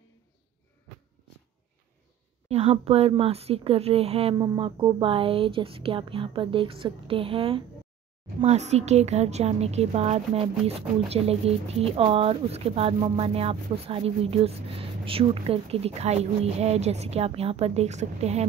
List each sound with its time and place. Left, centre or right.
2.4 s speech: right